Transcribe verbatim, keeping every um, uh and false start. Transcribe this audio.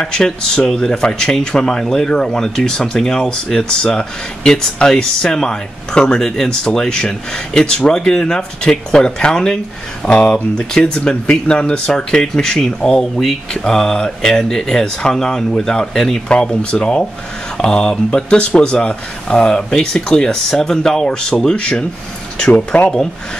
It so that if I change my mind later, I want to do something else. It's uh, it's a semi-permanent installation. It's rugged enough to take quite a pounding. Um, the kids have been beating on this arcade machine all week, uh, and it has hung on without any problems at all. Um, but this was a, uh, basically a seven dollar solution to a problem.